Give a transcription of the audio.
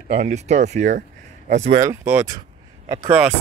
On this turf here as well, but across.